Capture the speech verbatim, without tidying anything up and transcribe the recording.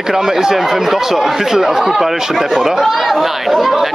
Kramer ist ja im Film doch so ein bisschen auf gut bayerischer Depp, oder? Nein, nein.